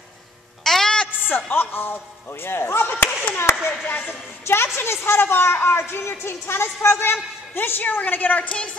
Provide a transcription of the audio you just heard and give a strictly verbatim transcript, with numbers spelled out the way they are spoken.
Excellent. Uh-oh. Oh, yes. Competition out there, Jackson. Jackson is head of our, our junior team tennis program. This year we're gonna get our teams.